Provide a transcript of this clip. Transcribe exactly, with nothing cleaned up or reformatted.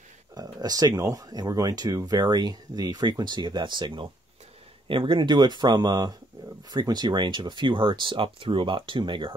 A signal, and we're going to vary the frequency of that signal. And we're going to do it from a frequency range of a few hertz up through about two megahertz.